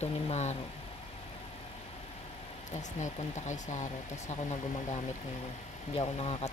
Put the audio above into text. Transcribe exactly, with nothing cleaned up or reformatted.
Ni Maro. Tapos napunta kay Saro. Tapos ako na gumagamit ngayon. Hindi ako nakaka